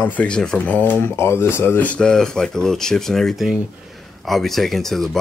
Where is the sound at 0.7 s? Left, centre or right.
Left.